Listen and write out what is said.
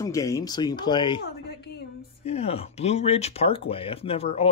Some games so you can play. Oh, they got games. Yeah, Blue Ridge Parkway. I've never. Oh,